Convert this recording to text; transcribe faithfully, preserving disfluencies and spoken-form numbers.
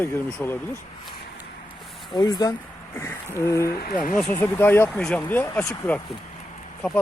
Girmiş olabilir. O yüzden e, yani nasıl olsa bir daha yatmayacağım diye açık bıraktım. Kapat.